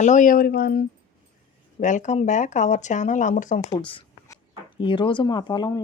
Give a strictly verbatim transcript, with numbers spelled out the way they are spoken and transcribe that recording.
Hello everyone, welcome back our channel Amrutham Foods. ఈరోజు మా పొలంలో.